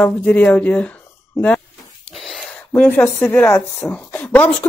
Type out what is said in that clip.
В деревне, да? Будем сейчас собираться. Бабушка.